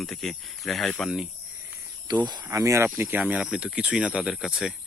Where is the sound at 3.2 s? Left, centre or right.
Right.